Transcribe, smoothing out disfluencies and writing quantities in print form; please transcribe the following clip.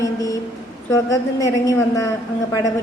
ഏന്തി സ്വർഗത്തിൽ നിന്നിറങ്ങി വന്ന അങ്ങ്.